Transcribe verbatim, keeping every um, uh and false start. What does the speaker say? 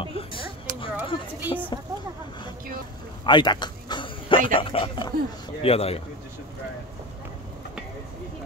Please. Thank you. Ajdak. Ajdak. Ja daję.